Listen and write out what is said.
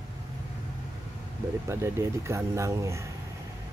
Daripada dia di kandangnya.